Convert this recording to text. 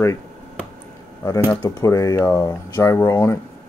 I didn't have to put a gyro on it.